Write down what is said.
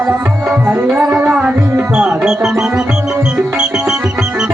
హరిహరరాణి పాదకమలములు.